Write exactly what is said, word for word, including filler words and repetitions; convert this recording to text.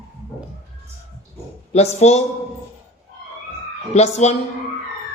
Plus four, plus one.